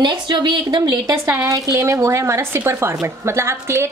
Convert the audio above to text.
Next जो भी एकदम लेटेस्ट आया है क्ले में वो है हमारा सिपर फॉर्मेट। मतलब आप क्ले